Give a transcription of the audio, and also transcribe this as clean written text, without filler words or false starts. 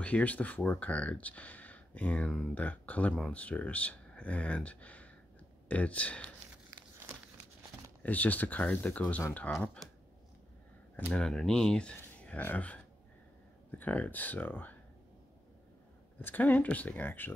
Here's the four cards in the Color Monsterz, and it's just a card that goes on top, and then underneath you have the cards. So it's kind of interesting, actually.